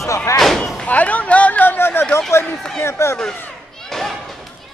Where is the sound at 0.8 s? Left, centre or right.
Left.